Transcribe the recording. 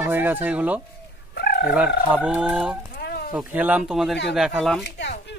হয়ে গেছে এগুলো, এবার খাবো। তো খেলাম, তোমাদেরকে দেখালাম।